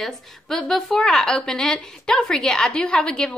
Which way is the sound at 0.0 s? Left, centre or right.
Centre.